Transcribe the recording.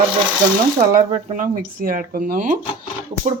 పెట్టుకుందాం. చల్లారి పెట్టుకున్నాక మిక్సీ ఆడుకుందాము. ఇప్పుడు.